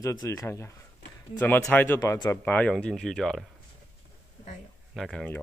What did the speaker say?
就自己看一下，怎么拆就把它融进去就好了。应该有。那可能有。